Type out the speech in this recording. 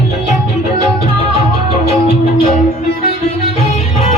(no speech)